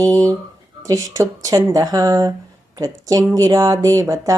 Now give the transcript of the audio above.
त्रिष्टुप् छन्दः, प्रत्यङ्गिरा देवता।